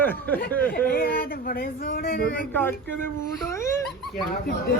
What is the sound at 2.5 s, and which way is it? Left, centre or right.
Speech, centre.